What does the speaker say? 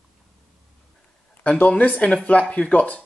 And on this inner flap you've got